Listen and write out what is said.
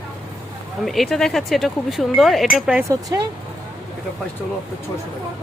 আমি এটা দেখাচ্ছি, এটা খুবই সুন্দর। এটার প্রাইস হচ্ছে? এটা প্রাইসটা হলো আপনার 600 টাকা।